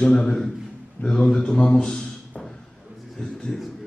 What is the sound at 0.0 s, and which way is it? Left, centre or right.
A man's voice, centre.